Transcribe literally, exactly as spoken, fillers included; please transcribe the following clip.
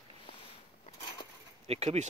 It could be.